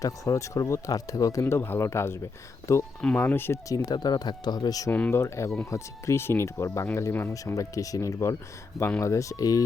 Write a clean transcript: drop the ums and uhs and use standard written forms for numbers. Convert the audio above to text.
খরচ করব তার থেকেও কিন্তু ভালোটা আসবে। তো মানুষের চিন্তাধারা থাকতে হবে সুন্দর এবং হচ্ছে কৃষি নির্ভর। বাঙালি মানুষ আমরা কৃষি নির্ভর বাংলাদেশ। এই।